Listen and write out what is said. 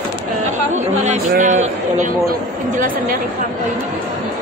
Ibu boleh minta waktunya untuk penjelasan dari Franco ini?